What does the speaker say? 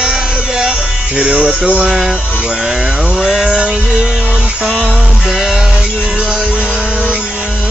Hit it with the wham, wham, wham, you calm down, you like.